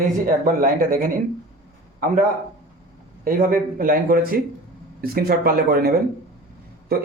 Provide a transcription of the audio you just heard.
একবার লাইনটা দেখে নিন। আমরা এইভাবে লাইন করেছি, স্ক্রিনশট পারলে করে নেবেন। তো।